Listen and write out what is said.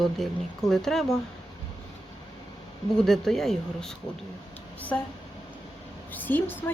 Холодильник. Коли треба буде, то я його розходую. Все. Всім смачного!